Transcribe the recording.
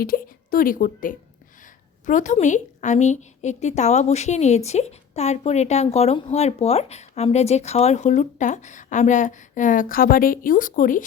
তৈরি করতে। প্রথমেই আমি একটি তাওয়া বসিয়ে নিয়েছি। তারপর এটা গরম হওয়ার পর আমরা যে খাওয়ার হলুদটা আমরা খাবারে ইউজ করি।